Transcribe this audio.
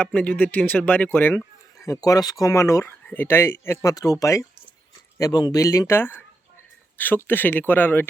আপনি যদি টিনশেড বাড়ি করেন, খরচ কমানোর এটাই একমাত্র উপায় এবং বিল্ডিংটা শক্তিশালী করার।